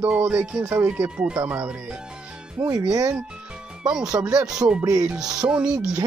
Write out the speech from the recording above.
De quién sabe qué puta madre. Muy bien, vamos a hablar sobre el Sonic.